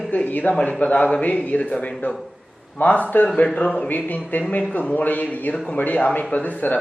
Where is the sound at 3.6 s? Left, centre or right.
Left.